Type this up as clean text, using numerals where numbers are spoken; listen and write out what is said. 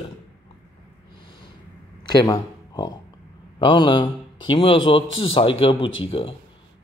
可以吗？好，然后呢，题目又说至少一科不及格。